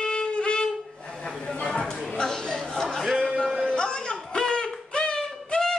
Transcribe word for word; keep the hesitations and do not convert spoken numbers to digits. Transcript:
Oh, ja.